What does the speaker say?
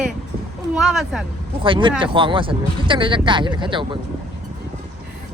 หัวว่าสั่น ผู้ข่อยเงินเจะคลองว่าซั่นแหมจังได๋จะกล้าเฮ็ดให้เขาเจ้าเบิ่ง